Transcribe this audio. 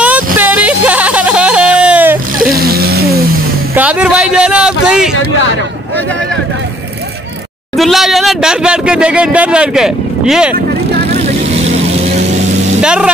तेरी खैर। कादिर भाई जो है ना अब सही, अब्दुल्ला जो है ना डर डर के देखे, डर डर के ये डर।